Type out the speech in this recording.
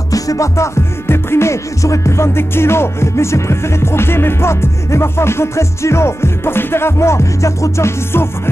Tous ces bâtards déprimés, j'aurais pu vendre des kilos, mais j'ai préféré troquer mes potes et ma femme contre un stylo. Parce que derrière moi, y a trop de gens qui souffrent.